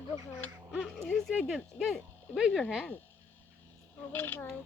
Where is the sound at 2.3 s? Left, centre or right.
Centre.